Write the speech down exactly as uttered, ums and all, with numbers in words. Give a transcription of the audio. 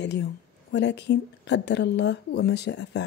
عليهم، ولكن قدر الله وما شاء فعل.